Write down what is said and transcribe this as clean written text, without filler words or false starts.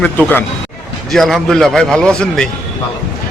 দোকান। জি আলহামদুলিল্লাহ ভাই, ভালো আছেন নি? ভালো।